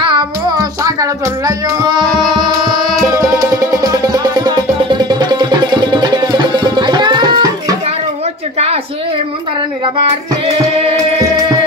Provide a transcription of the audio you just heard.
ఓ సాగల దుల్లయో. అయ్యా వచ్చి కాశీ ముందర నిలబారి.